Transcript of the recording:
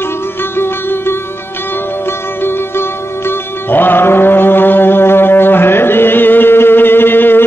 Haro helî.